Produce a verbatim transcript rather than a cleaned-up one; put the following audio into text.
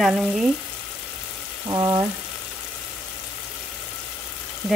डालूँगी और।